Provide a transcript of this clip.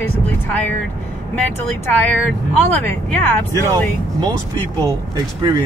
Physically tired, mentally tired, all of it. Yeah, absolutely. You know, most people experience